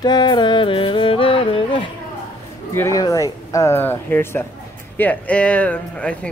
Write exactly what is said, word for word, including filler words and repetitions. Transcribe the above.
Da, da, da, da, da, da, da. You gotta give it like uh hair stuff. Yeah, and I think.